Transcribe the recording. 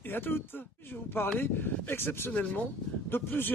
Et à toutes. Je vais vous parler exceptionnellement de plusieurs.